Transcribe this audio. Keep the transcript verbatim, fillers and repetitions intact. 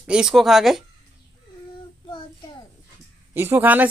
इसको खा गए, इसको खाने।